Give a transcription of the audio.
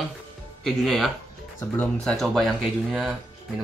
Kejunya ya. Sebelum saya coba yang kejunya, minum.